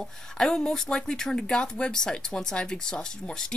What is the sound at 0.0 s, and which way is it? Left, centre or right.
Speech, centre.